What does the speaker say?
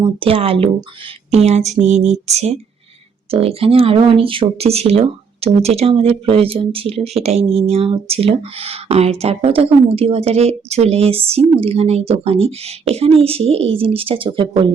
মধ্যে আলু, পেঁয়াজ নিয়ে নিচ্ছে। তো এখানে আরও অনেক সবজি ছিল, তো যেটা আমাদের প্রয়োজন ছিল সেটাই নিয়ে নেওয়া হচ্ছিল। আর তারপর দেখো মুদি বাজারে চলে এসেছি, মুদিখানার দোকানে। এখানে এসে এই জিনিসটা চোখে পড়ল।